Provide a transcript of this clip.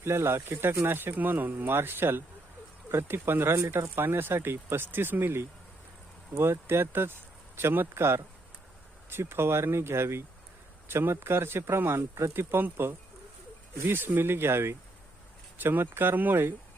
आपल्याला कीटकनाशक म्हणून मार्शल प्रति 15 लिटर पाण्यासाठी 35 मिली व त्यातच चमत्कारची फवारणी घ्यावी. चमत्कारचे प्रमाण प्रतिपंप 20 मिली घ्यावे. चमत्कारमुळे.